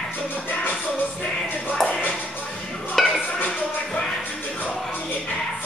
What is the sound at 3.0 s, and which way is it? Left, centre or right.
Dishes, centre.